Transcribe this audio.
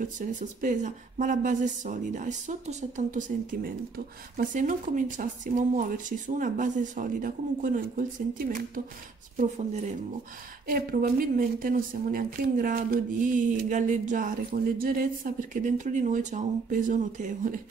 Situazione sospesa, ma la base è solida e sotto c'è tanto sentimento. Ma se non cominciassimo a muoverci su una base solida, comunque noi in quel sentimento sprofonderemmo e probabilmente non siamo neanche in grado di galleggiare con leggerezza, perché dentro di noi c'è un peso notevole.